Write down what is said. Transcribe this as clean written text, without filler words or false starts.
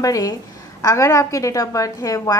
number A, अगर आपके date of birth है 1